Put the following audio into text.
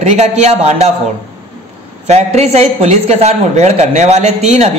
Factory का किया भांडाफोड़। Factory सहित पुलिस के साथ मुठभेड़ करने वाले 3।